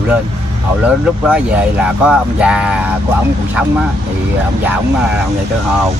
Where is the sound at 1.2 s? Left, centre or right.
Centre.